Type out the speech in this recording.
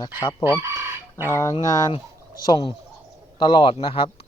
นะครับผม งานส่ง ตลอดนะครับ